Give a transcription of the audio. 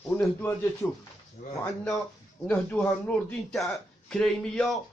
ونهدوها تشوف، وعندنا نهدوها النور دين تاع كريميه.